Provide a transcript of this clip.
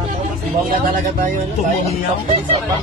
Bongga talaga tayo. Ano? Tumiyaw.